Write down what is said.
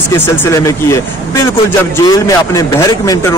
के सिलसिले में की है। बिल्कुल जब जेल में अपने बैरक में इंटर।